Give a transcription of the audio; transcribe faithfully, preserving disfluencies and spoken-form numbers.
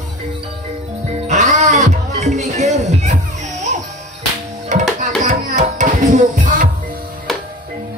Ah, awas minggir. Kakaknya.